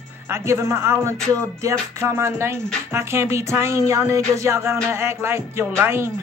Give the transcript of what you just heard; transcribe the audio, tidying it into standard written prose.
I give it my all until death call my name. I can't be tame, y'all niggas, y'all gonna act like you're lame.